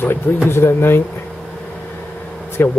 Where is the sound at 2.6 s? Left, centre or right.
Left.